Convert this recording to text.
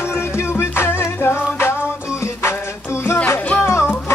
Down, down, do your dance, do your.